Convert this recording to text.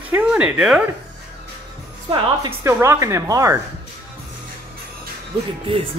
Killing it, dude. That's why Optik's still rocking them hard. Look at this,